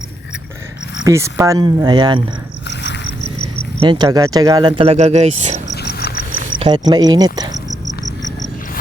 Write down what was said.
Fish pan, ayan. Yan, tiyaga-tiyaga lang talaga guys. Kahit mainit.